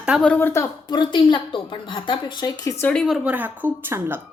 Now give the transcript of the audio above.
भाताबरोबर तर अप्रतिम लागतो, पण भातापेक्षाही खिचडीबरोबर हा खूप छान लागतो.